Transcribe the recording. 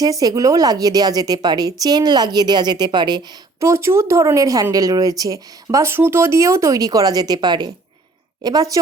সেগুলোও লাগিয়ে দেওয়া যেতে পারে, চেন লাগিয়ে দেওয়া যেতে পারে। প্রচুর ধরনের হ্যান্ডেল রয়েছে, বা সুতো দিয়েও তৈরি করা যেতে পারে। এবার।